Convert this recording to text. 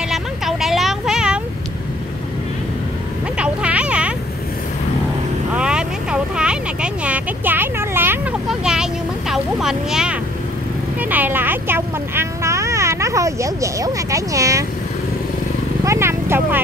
Là mãng cầu Đài Loan phải không? Mãng cầu Thái hả? Rồi mãng cầu Thái này cả nhà, cái trái nó láng, nó không có gai như mãng cầu của mình nha. Cái này là ở trong mình ăn nó hơi dẻo dẻo nha cả nhà. Có 50 rồi.